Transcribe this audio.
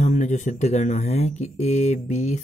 हमने जो सिद्ध करना है कि AB।